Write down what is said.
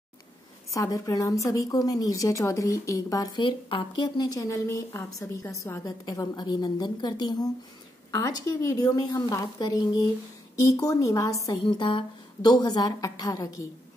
सादर प्रणाम सभी को। मैं नीरजा चौधरी एक बार फिर आपके अपने चैनल में आप सभी का स्वागत एवं अभिनंदन करती हूँ। आज के वीडियो में हम बात करेंगे इको निवास संहिता 2018 की।